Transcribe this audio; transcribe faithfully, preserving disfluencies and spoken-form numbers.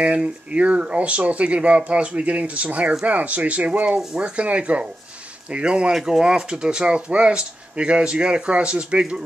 And you're also thinking about possibly getting to some higher ground. So you say, well, where can I go? And you don't want to go off to the southwest because you got to cross this big